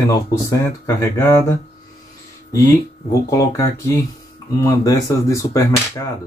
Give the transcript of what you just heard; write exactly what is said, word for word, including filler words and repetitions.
nove por cento carregada. E vou colocar aqui uma dessas de supermercado.